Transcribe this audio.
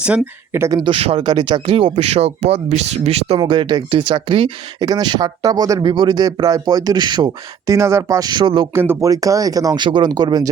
এটা কিন্তু সরকারি চাকরি, অফিস সহায়ক পদ, 20তম গ্রেডের একটি চাকরি। এখানে 60টা পদের বিপরীতে প্রায় 3500, 3500 লোক কিন্তু পরীক্ষায় এখানে অংশগ্রহণ করবেন।